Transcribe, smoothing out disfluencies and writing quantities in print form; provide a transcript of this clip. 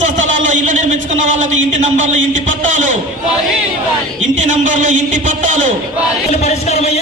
స్థలాల్లో ఇల్లు నిర్మించుకున్న వాళ్ళకి ఇంటి నంబర్లు, ఇంటి పట్టాలు, ఇంటి నంబర్లు, ఇంటి పట్టాలు పరిష్కారం.